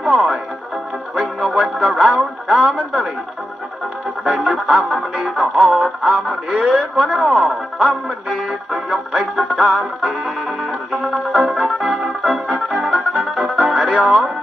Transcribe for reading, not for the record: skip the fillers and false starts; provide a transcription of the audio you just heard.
Boy, swing a west around, Charming Billy. Then you promenade the hall, promenade one and all, promenade to your places, Charming Billy. Ready all?